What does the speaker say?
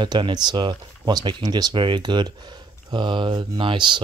And it's what's making this very good, nice.